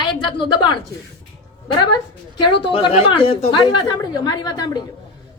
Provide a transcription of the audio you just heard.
આ એક જાતનું દબાણ થયું, બરાબર? ખેડૂતો ઉપર દબાણ થયું. મારી વાત સાંભળી લો, મારી વાત સાંભળી લો.